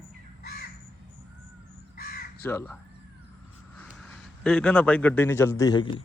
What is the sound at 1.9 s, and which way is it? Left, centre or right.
Crow, left.